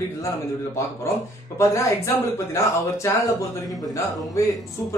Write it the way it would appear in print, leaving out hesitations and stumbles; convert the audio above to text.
தான் நம்ம இந்த வீடியோல பார்க்க போறோம். இப்போ பாத்தீங்கன்னா எக்ஸாம்பிளுக்கு பாத்தீங்கன்னா அவர் சேனலை பொறுத்த வரைக்கும் பாத்தீங்கன்னா ரொம்பவே சூப்பரா.